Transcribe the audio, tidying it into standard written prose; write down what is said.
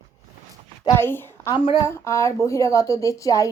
তাই আমরা আর বহিরাগতদের চাই।